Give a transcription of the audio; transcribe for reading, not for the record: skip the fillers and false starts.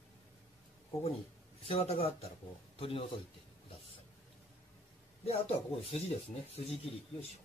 ここに背わたがあったらこう取り除いてください。で、あとはここに筋ですね。筋切り。よいしょ。